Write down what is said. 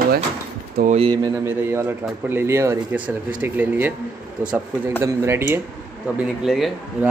है। तो ये मैंने मेरा ये वाला ट्राइपॉड ले लिया और एक ये सेल्फी स्टिक ले ली है। तो सब कुछ एकदम रेडी है। तो अभी निकलेंगे।